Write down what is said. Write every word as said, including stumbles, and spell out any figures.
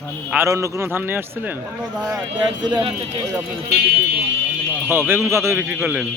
আর অন্য কোনো ধান নিয়ে আসছিলেন? ও, বেগুন কত করে বিক্রি করলেন?